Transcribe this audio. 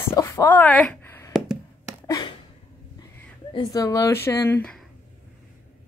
So far is the lotion.